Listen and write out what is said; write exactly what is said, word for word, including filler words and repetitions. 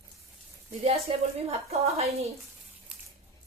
দিদি আসলে বলবি ভাত খাওয়া হয়নি।